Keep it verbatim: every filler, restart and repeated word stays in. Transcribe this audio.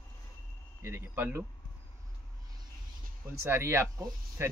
ये देखिए पल्लू, फुल साड़ी आपको।